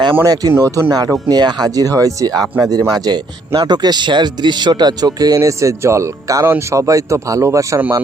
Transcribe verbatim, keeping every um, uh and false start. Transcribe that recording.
এমন একটি নতুন নাটক নিয়ে হাজির হয়েছি আপনাদের মাঝে। নাটকের শেষ দৃশ্যটা চোখে এনেছে জল, কারণ সবাই তো ভালোবাসার মানুষ।